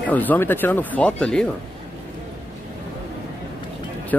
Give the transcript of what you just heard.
Os homens tá tirando foto ali, ó.